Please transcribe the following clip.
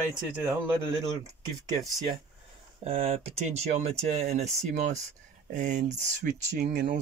A whole lot of little giffgaffs here, potentiometer and a CMOS and switching and all